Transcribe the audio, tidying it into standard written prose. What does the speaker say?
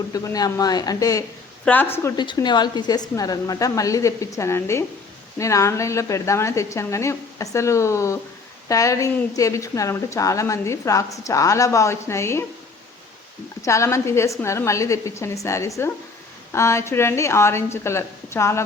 కుట్టుకునే అమ్మాయి అంటే ఫ్రాక్స్ కుట్టించుకునే వాళ్ళు తీసేసుకున్నారనమాట. మళ్ళీ తెప్పించానండి. నేను ఆన్లైన్లో పెడదామని తెచ్చాను, కానీ అసలు టైలరింగ్ చేయించుకున్నారనమాట చాలామంది. ఫ్రాక్స్ చాలా బాగా వచ్చినాయి, చాలామంది తీసేసుకున్నారు. మళ్ళీ తెప్పించాను ఈ శారీస్. చూడండి, ఆరెంజ్ కలర్ చాలా.